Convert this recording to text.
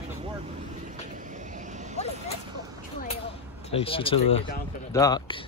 What is this trail? Takes you to the dock.